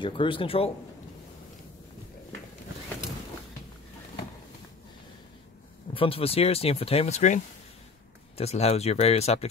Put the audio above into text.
Your cruise control. In front of us here is the infotainment screen. This will house your various applications.